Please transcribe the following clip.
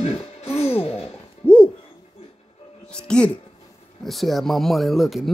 Ooh, woo. Let's get it. Let's see how my money looking.